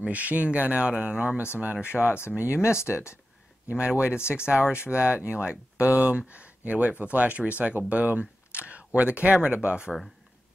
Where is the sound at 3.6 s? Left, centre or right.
Right.